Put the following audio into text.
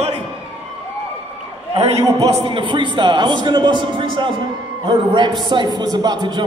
Buddy. I heard you were busting the freestyles. I was gonna bust some freestyles, man. I heard a rap cipher was about to jump.